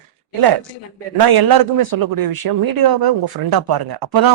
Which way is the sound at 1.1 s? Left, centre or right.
Right.